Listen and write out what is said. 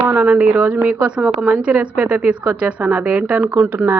బాగున్నానండి. ఈరోజు మీకోసం ఒక మంచి రెసిపీ అయితే తీసుకొచ్చేసాను. అదేంటనుకుంటున్నా?